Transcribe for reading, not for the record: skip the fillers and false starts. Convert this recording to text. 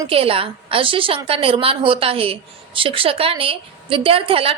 केला अशी शंका निर्माण होत आहे. शिक्षकाने विद्यार्थ्याला.